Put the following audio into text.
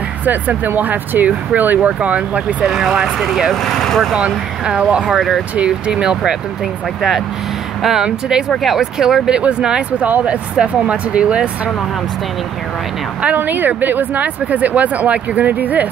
So that's something we'll have to really work on, like we said in our last video, work on a lot harder to do meal prep and things like that. Today's workout was killer, but it was nice with all that stuff on my to-do list. I don't know how I'm standing here right now. I don't either, but it was nice because it wasn't like you're going to do this.